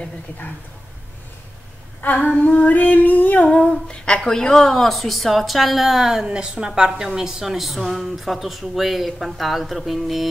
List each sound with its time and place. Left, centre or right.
2.0 s female singing: left
3.7 s speech: centre
6.2 s a woman's voice: centre